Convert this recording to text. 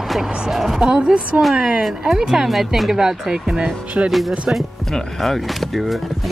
Think so. Oh, this one. Every time I think about taking it. Should I do this way? I don't know how you should do it.